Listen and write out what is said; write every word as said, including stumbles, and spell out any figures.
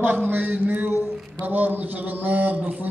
Tax may nuyu d'abord monsieur le maire de.